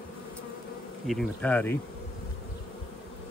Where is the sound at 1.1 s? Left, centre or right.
Centre.